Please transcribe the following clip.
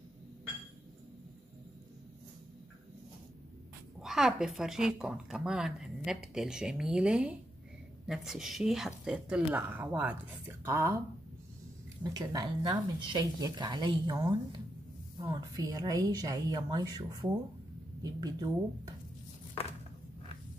وحابة فرجيكم كمان هالنبتة الجميلة، نفس الشي حطيت لها أعواد الثقاب مثل ما قلنا بنشيك عليهم. هون في ري جاية مي، شوفوا بدوب.